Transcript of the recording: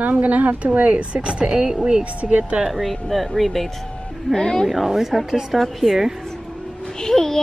I'm gonna have to wait 6 to 8 weeks to get that rebate. All right, we always have to stop here.